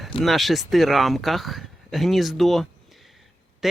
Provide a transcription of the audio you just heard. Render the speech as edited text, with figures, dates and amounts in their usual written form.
На шести рамках гніздо.